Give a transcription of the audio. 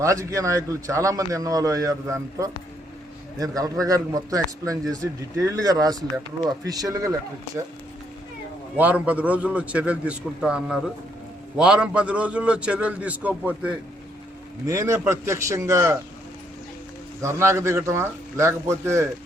రాజకీయ నాయకులు చాలామంది ఇన్వాల్వ్ అయ్యారు. దాంట్లో నేను కలెక్టర్ గారికి మొత్తం ఎక్స్ప్లెయిన్ చేసి డీటెయిల్డ్గా రాసి లెటరు, అఫీషియల్గా లెటర్ ఇచ్చా. వారం 10 రోజుల్లో చర్యలు తీసుకుంటా అన్నారు. వారం 10 రోజుల్లో చర్యలు తీసుకోకపోతే నేనే ప్రత్యక్షంగా ధర్నాకు దిగటమా, లేకపోతే